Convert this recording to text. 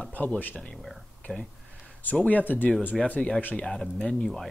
Published anywhere, okay? So what we have to do is we have to actually add a menu item.